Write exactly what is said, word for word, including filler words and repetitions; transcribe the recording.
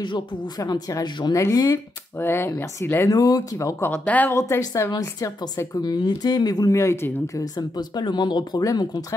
Jour pour vous faire un tirage journalier. Ouais, merci Lano qui va encore davantage s'investir pour sa communauté, mais vous le méritez. Donc euh, ça me pose pas le moindre problème, au contraire.